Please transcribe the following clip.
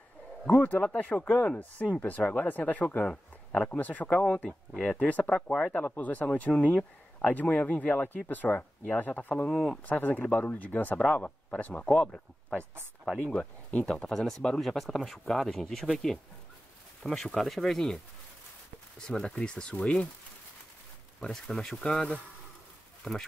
Guto, ela tá chocando? Sim, pessoal, agora sim ela tá chocando. Ela começou a chocar ontem. É terça pra quarta, ela pousou essa noite no ninho. Aí de manhã eu vim ver ela aqui, pessoal, e ela já tá falando, sabe fazendo aquele barulho de gansa brava? Parece uma cobra, faz tss com a língua. Então, tá fazendo esse barulho, já parece que ela tá machucada, gente. Deixa eu ver aqui. Tá machucada, deixa eu verzinha. Em cima da crista sua aí. Parece que tá machucada. Tá machucada.